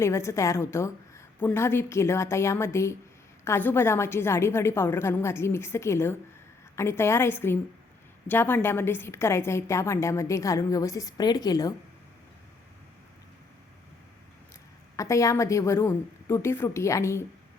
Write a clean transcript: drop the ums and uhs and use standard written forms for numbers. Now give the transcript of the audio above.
फ्लेवरचं तयार होतं. पुन्हा व्हीप केलं. आता यामध्ये काजू बदामाची जाडी भरडी पावडर घालून घातली, मिक्स केलं आणि तयार आईस्क्रीम ज्या भांड्यामध्ये सेट करायचं आहे त्या भांड्यामध्ये घालून व्यवस्थित स्प्रेड केलं. आता यामध्ये वरून टुटी फ्रुटी आणि